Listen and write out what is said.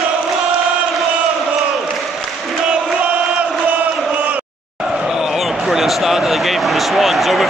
Oh, what a brilliant start to the game from the Swans. Over.